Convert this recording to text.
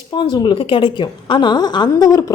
Response உங்களுக்கு கிடைக்கும். ஆனால் அந்த ஒரு